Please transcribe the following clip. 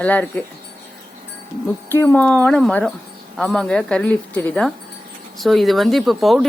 நல்லா இருக்கு. முக்கியமான மரம். ஆமாங்க, கறிலீஃப் செடி தான். ஸோ இது வந்து இப்போ பவுடர்.